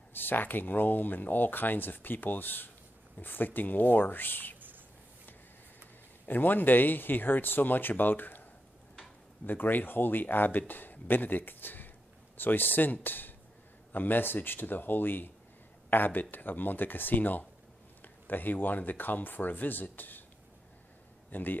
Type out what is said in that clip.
Sacking Rome and all kinds of peoples, inflicting wars. And one day he heard so much about the great holy abbot Benedict. So he sent a message to the holy abbot of Montecassino that he wanted to come for a visit. And the